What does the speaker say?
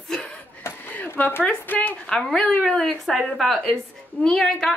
But first thing I'm really, really excited about is Nigh got